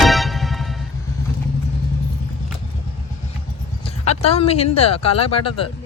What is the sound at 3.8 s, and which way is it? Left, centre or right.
Speech, centre.